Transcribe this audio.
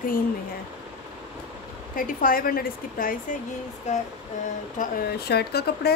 Green में है। 3500 इसकी प्राइस है। ये इसका शर्ट का कपड़ा है।